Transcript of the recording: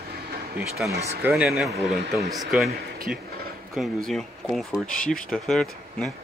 A gente tá no Scania, né? Volantão Scania aqui. Câmbiozinho Comfort Shift, tá certo? Né?